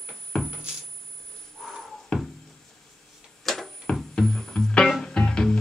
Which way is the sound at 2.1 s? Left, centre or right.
Centre.